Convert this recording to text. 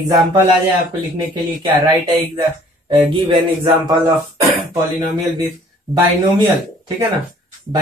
Example आ जाए आपको लिखने के लिए क्या, write give an example of polynomial with binomial, ठीक है ना।